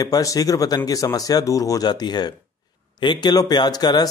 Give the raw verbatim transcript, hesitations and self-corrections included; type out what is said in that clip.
पर शीघ्र पतन की समस्या दूर हो जाती है। एक किलो प्याज का रस।